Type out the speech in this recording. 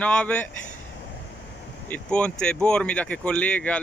9, il ponte Bormida che collega